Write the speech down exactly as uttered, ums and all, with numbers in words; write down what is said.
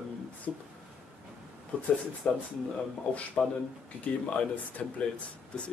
Subprozessinstanzen ähm, aufspannen, gegeben eines Templates, das